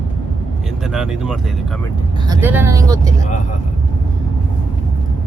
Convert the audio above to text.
ಎಂತ ನಾನು ಇದು ಮಾಡ್ತಾ ಇದ್ದೆ ಕಮೆಂಟ್. ಅದೆಲ್ಲ ನನಗೆ ಗೊತ್ತಿಲ್ಲ. ಹಾ ಹಾ.